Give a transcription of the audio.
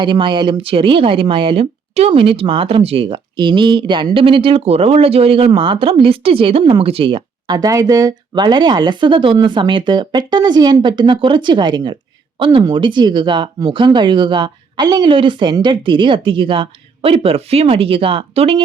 കാര്യമായാലും ചെറിയ കാര്യമായാലും 2 മിനിറ്റ് മാത്രം ചെയ്യുക. ഇനി 2 മിനിറ്റിൽ കുറവുള്ള ജോലികൾ മാത്രം ലിസ്റ്റ് ചെയ്തും നമുക്ക് ചെയ്യാം. അതായത് വളരെ അലസത തോന്നുന്ന സമയത്ത് പെട്ടെന്ന് ചെയ്യാൻ പറ്റുന്ന കുറച്ച് കാര്യങ്ങൾ. ഒന്ന് മുടി ചീകുക, മുഖം കഴുകുക, അല്ലെങ്കിൽ ഒരു സെന്റഡ് തിരി കത്തിക്കുക, ഒരു പെർഫ്യൂം അടിക്കുക തുടങ്ങിയ.